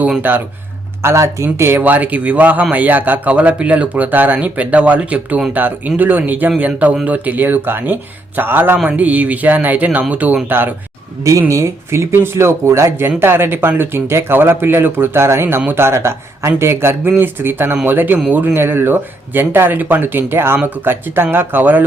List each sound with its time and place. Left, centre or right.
0.2 s speech: right
1.0 s speech: right
1.8 s a man's voice: right
8.8 s a man's voice: right
11.2 s speech: right
13.1 s speech: right
17.2 s speech: right